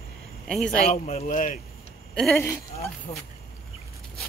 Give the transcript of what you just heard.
And he's like, Ow, my leg. Ow.